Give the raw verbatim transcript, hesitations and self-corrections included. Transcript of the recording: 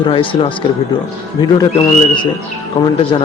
এই ছিল আজকের ভিডিও। ভিডিওটা কেমন লেগেছে কমেন্টে জানাবেন।